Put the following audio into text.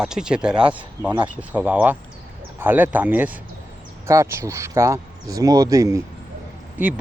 Zobaczycie teraz, bo ona się schowała, ale tam jest kaczuszka z młodymi. I